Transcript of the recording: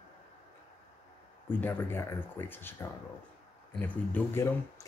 We never got earthquakes in Chicago. And if we do get them,